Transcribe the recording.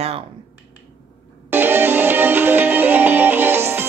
Down.